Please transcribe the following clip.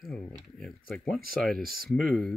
Oh, it's like one side is smooth.